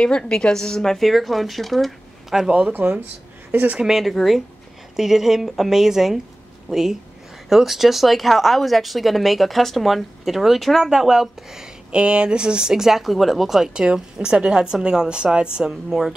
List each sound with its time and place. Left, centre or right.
0.2 s speech: centre
2.3 s a woman's voice: centre
2.7 s speech: right
3.8 s a woman's voice: centre
13.8 s a woman's voice: centre